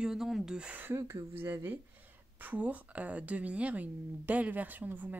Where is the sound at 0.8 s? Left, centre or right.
Right.